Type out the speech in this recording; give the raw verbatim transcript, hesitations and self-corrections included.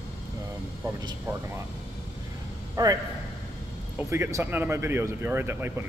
Um, probably just a parking lot. All right. Hopefully you're getting something out of my videos. If you are, hit that like button.